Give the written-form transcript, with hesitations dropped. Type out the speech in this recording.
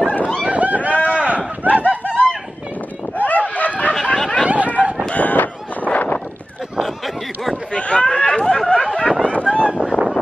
Yeah! You were.